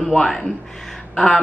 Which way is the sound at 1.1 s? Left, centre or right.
Centre.